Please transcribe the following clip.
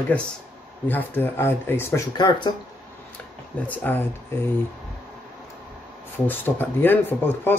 I guess we have to add a special character. Let's add a full stop at the end for both.